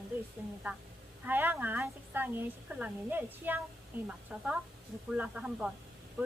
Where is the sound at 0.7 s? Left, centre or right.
Centre.